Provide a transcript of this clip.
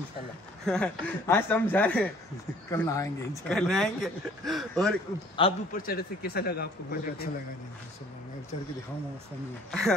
आज हम जा रहे हैं, कल नहाएंगे, कल नहाएंगे। और आप ऊपर चढ़े थे, कैसा लगा आपको? बहुत अच्छा लगा जी, माशाअल्लाह। मैं चढ़ के दिखाऊंगा, मसला नहीं है।